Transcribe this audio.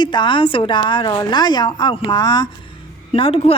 သာဆိုတာကတော့လရောင်အောက်မှာနောက်တစ်ခု။